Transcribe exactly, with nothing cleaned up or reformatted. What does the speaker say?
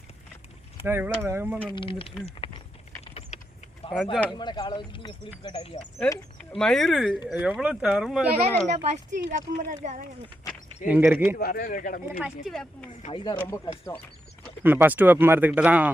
நான் எவ்வளோ வேகமாக நடந்து வந்துட்டு ராஜா. காலை வச்சு நீங்க புளிப்பு கட்டாதியா? ஏ, மயிறு எவ்வளோ தரமா இதெல்லாம். அந்த ஃபர்ஸ்ட் வேப்ப மரம் இருக்கு, அதான். எங்கே இருக்குது? அந்த ஃபர்ஸ்ட் வேப்ப மரம். அதுதான் ரொம்ப கஷ்டம். அந்த ஃபஸ்ட்டு வேப்ப மரத்துக்கிட்ட தான்.